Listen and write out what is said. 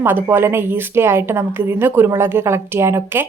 അതുപോലെ തന്നെ ഈസിലി ആയിട്ട് നമുക്ക് ഇതിൽ നിന്ന് കുരുമുളക് കളക്ട് ചെയ്യാനൊക്കെ.